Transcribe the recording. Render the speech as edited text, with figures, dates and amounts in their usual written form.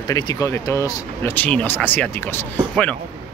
Característico de todos los chinos asiáticos. Bueno.